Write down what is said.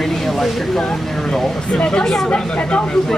Any electrical in there at all? Mettons, il y en a, mettons, vous.